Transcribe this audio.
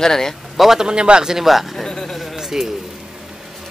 Langganan ya. Bawa temennya Mbak ke sini Mbak. Si.